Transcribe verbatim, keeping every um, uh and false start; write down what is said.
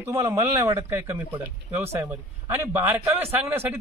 तुम्हाला मला नाही वाटत काही कमी पडेल व्यवसायामध्ये. आणि बारकावे सांगण्यासाठी.